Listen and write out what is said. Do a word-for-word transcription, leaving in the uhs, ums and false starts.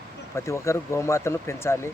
ప్రతి ఒక్కరు గోమాతను పెంచాలి.